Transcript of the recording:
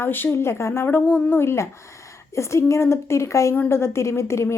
ആവശ്യമില്ല, കാരണം അവിടെ ഒന്നുമില്ല. ജസ്റ്റ് ഇങ്ങനെ ഒന്ന് കൈ കൊണ്ടൊന്ന് തിരുമ്മി തിരുമ്മി.